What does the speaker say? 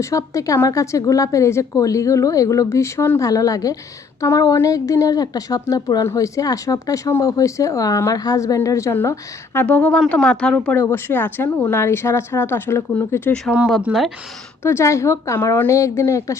সব থেকে আমার কাছে গোলাপের এই যে কলিগুলো, এগুলো ভীষণ ভালো লাগে। তো আমার অনেক দিনের একটা স্বপ্ন পূরণ হয়েছে, আর সবটাই সম্ভব হয়েছে আমার হাজব্যান্ডের জন্য। আর ভগবান তো মাথার উপরে অবশ্যই আছেন, ওনার ইশারা ছাড়া তো আসলে কোনো কিছুই সম্ভব নয়। তো যাই হোক, আমার অনেক দিনের একটা